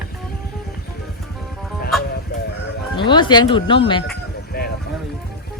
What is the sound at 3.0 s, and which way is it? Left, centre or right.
Speech, centre.